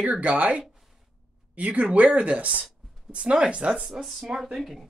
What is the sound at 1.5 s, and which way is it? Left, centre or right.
Speech, right.